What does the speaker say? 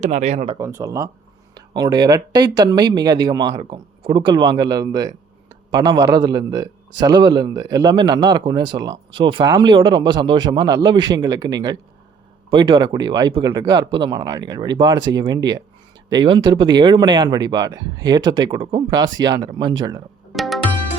நிறைய நடக்கும்னு சொல்லலாம். உங்களுடைய இரட்டைத்தன்மை மிக அதிகமாக இருக்கும். குடுக்கல் வாங்கலேருந்து, பணம் வர்றதுலேருந்து, செலவுலேருந்து எல்லாமே நல்லா இருக்கும்னே சொல்லலாம். ஸோ ஃபேமிலியோட ரொம்ப சந்தோஷமாக நல்ல விஷயங்களுக்கு நீங்கள் போயிட்டு வரக்கூடிய வாய்ப்புகள் இருக்குது. அற்புதமான நாள். நீங்கள் வழிபாடு செய்ய வேண்டிய தெய்வம் திருப்பதி ஏழுமலையான் வழிபாடு ஏற்றத்தை கொடுக்கும். ராசியா நிறம் மஞ்சள் நிறம்.